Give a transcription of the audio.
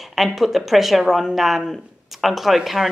And put the pressure on Chloe Curran.